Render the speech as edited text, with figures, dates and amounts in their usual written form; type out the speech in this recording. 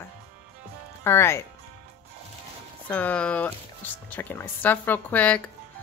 All right. So just checking my stuff real quick.